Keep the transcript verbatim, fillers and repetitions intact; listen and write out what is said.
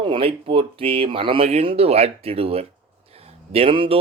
உனை போற்றி மனமகிழ்ந்து வாழ்த்திடுவர். தினந்தோறும்.